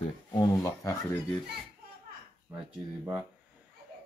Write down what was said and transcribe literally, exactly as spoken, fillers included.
Onunla fəxr edir və gedir.